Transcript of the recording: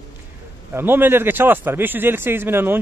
Номерлерге чаласыздар: 558 менен.